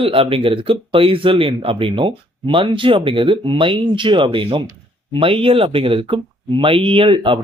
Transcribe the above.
அப்படிங்கிறதுக்கு பைசல் அப்படின்னும், மஞ்சு அப்படிங்கிறது மைஞ்சு அப்படின்னும், மையல் அப்படிங்கிறதுக்கு மையல்.